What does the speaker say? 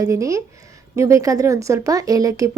ಇದ್ದೀನಿ. ನೀವು ಬೇಕಾದರೆ ಒಂದು ಸ್ವಲ್ಪ ಏಲಕ್ಕಿ.